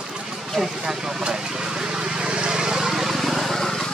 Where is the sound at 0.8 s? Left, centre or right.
Centre.